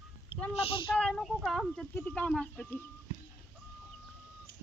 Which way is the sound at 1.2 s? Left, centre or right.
Centre.